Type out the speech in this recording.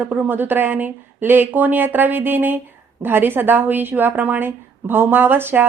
मधुत्रयाने लेकोन यत्र विधीने धारी सदा होई शिवाप्रमाणे. भौमावस्या.